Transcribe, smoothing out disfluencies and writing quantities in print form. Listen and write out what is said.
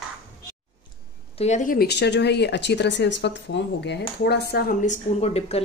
तो यह देखिए मिक्सचर जो है ये अच्छी तरह से इस वक्त फॉर्म हो गया है। थोड़ा सा हमने स्पून को डिप कर